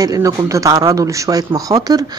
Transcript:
انكم تتعرضوا لشوية مخاطر.